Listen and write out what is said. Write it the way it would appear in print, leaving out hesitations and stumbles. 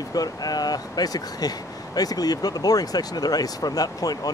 You've got basically you've got the boring section of the race from that point on.